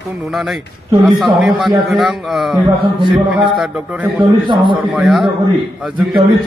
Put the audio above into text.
नुनानै आसामनि मानगोनां chief minister doctor Himanta Biswa शर्माया जोंनि।